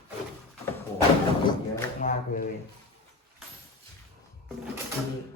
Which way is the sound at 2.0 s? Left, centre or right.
Left.